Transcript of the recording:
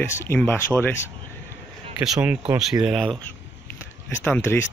Invasores que son considerados. Es tan triste.